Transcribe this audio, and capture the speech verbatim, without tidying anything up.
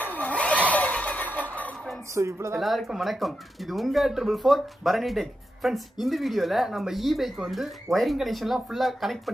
So இவ்வளோ. எல்லாருக்கும் வணக்கம். இது உங்கள் triple four Bharani tech. Friends, இந்த வீடியோவில் நம்ம இ பைக் வந்து ஒயரிங் கனெக்ஷன்லாம் ஃபுல்லாக கனெக்ட் பண்ணி.